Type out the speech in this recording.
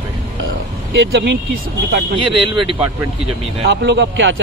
ये जमीन किस डिपार्टमेंट? ये रेलवे डिपार्टमेंट की जमीन है। आप लोग अब क्या?